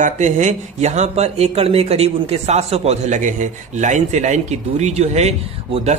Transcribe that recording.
लगाते हैं। यहाँ पर एकड़ में करीब उनके 700 पौधे लगे हैं। लाइन से लाइन की दूरी जो है वो 10।